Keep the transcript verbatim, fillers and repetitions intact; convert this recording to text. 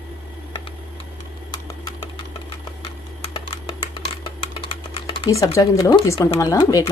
ఈ సబ్జా గింజలు తీసుకుంటాం వల్ల వెయిట్.